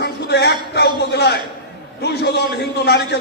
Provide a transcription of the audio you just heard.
শুধু একটা উপজেলায় 200 জন হিন্দু নারীকে।